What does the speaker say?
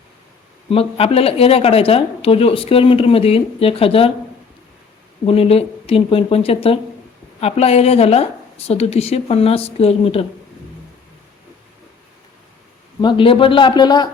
मग आपल्याला एरिया काढायचा, तो जो स्क्वेअर मीटरमध्ये येईल 1000 गुणिले 3.75. आपला एरिया झाला 3750 स्क्वेअर मीटर. मग लेबरला आपल्याला.